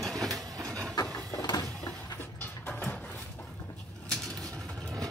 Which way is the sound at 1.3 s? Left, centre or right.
Left.